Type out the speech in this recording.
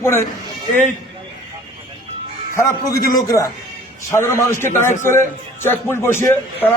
পরে এই খারাপ প্রকৃতির লোকরা সাধারণ মানুষকে টার্গেট করে চেকপোস্ট বসিয়ে তারা।